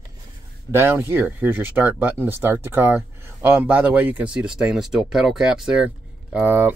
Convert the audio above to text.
Down here, here's your start button to start the car. By the way, you can see the stainless steel pedal caps there.